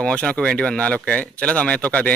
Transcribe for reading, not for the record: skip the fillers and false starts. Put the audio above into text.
പ്രൊമോഷനൊക്കെ വേണ്ടി വന്നാലൊക്കെ ചില സമയത്തൊക്കെ അതേ.